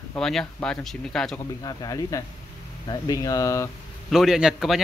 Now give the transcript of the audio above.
Các bác nhá, 390k cho con bình 2,2 lít này. Đấy, bình nội địa Nhật các bác nhá.